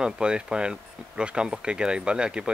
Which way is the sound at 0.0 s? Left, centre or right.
Centre.